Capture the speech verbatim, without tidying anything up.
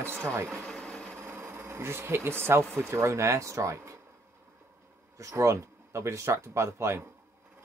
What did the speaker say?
Airstrike. You just hit yourself with your own airstrike. Just run. They'll be distracted by the plane.